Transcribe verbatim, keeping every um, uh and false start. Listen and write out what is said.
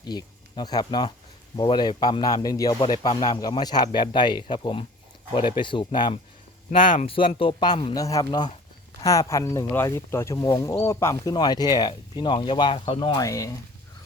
อีกนะครับเนาะบ่ว่าได้ปั๊มน้ำอย่างเดียวบ่ได้ปั๊มน้ำก็เอามาชาร์จแบตได้ครับผมบ่ได้ไปสูบน้ำ น้ำส่วนตัวปั๊มนะครับเนาะห้าพันหนึ่งร้อย ลิตรต่อชั่วโมง โอ้ปั๊มคือน้อยแท้พี่น้องอย่าว่าเขาน้อย